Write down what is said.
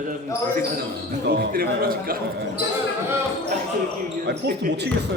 그 생각하잖아. 그러니까. 로키 때문에 부러질까? 아니, 포스트 못 치겠어요.